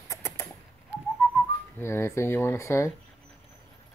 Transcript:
Yeah, anything you want to say?